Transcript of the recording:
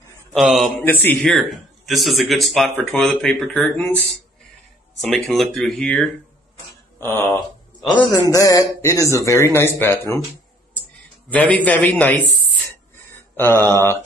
Let's see here. This is a good spot for toilet paper curtains. Somebody can look through here. Other than that, it is a very nice bathroom. Very, very nice.